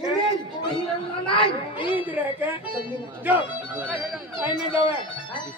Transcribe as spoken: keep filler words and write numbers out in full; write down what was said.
तू ही रवला नाही. ईद रह के जो आई में जावे.